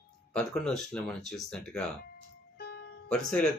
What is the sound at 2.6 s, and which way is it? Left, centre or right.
Music, left.